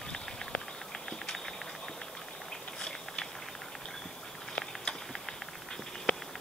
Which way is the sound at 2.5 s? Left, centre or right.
Centre.